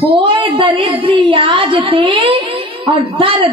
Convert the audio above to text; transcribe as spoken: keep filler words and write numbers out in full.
होए दरिद्री आज ते और दर।